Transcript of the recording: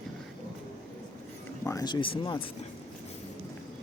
Майже 18.